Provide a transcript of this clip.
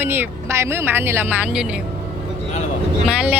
นี้บายมือหมานนี่ละหมานอยู่นี่ หมานแล้